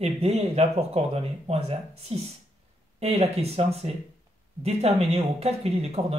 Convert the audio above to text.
Et B, il a pour coordonnées moins 1, 6. Et la question, c'est déterminer ou calculer les coordonnées.